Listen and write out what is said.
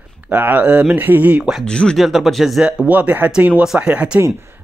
منحه واحد جوج ديال ضربات جزاء واضحتين وصحيحتين.